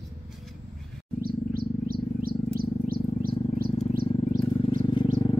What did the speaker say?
(no speech)